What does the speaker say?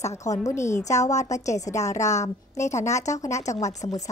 สาครมุนีเจ้าวาดวัดเจษฎาราม ในฐานะเจ้าคณะจังหวัดสมุทรส